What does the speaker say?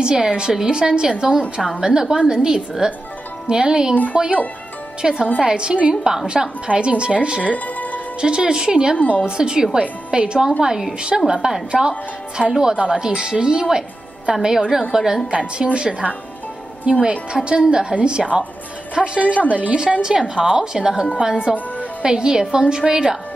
剑是骊山剑宗掌门的关门弟子，年龄颇幼，却曾在青云榜上排进前10，直至去年某次聚会被庄焕宇胜了半招，才落到了第11位。但没有任何人敢轻视他，因为他真的很小，他身上的骊山剑袍显得很宽松，被夜风吹着。